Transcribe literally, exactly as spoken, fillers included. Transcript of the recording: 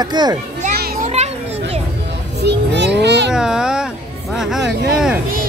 Ke? Yang murah ni je. Single. Murah. Mahalnya.